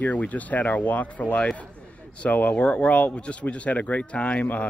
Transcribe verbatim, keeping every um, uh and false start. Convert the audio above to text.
Here we just had our Walk for Life. So uh, we're, we're all we just we just had a great time. Uh,